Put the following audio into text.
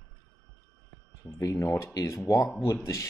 So V naught is what would the